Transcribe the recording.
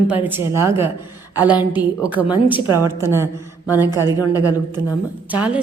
పరిచేలాగా అలాంటి ఒక మంచి ప్రవర్తన మనం కలిగి ఉండగలుగుతున్నాము. చాలా.